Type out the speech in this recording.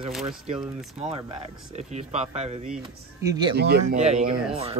Are worse deal than the smaller bags. If you just bought 5 of these, You'd get more. You get more Yeah, you get more.